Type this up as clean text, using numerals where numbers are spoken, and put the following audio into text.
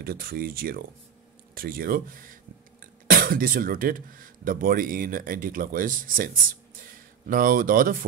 30 30. This will rotate the body in anti-clockwise sense. Now the other